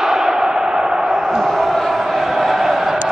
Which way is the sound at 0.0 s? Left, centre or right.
Centre.